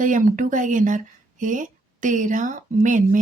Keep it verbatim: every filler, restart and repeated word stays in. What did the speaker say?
तर M to काय घेणार? हे तेरा मेन.